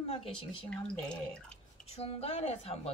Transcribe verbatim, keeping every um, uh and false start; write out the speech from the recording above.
엄청나게 싱싱한데 중간에서 한번.